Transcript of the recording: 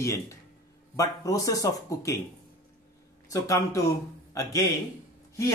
But process of cooking. So come to again.